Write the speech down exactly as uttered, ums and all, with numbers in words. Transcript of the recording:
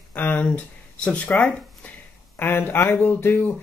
and subscribe, and I will do.